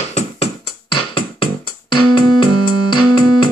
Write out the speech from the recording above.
(no speech)